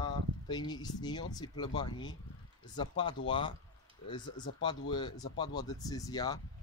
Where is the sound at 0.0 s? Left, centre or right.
Centre.